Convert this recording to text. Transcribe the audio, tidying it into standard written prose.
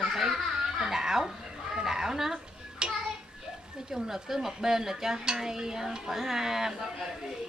Mình phải đảo nó. Nói chung là cứ một bên là cho khoảng hai.